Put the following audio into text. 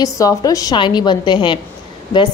Soft और shiny बनते हैं। वैसे।